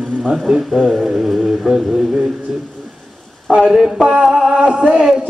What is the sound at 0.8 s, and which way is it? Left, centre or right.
Speech, centre.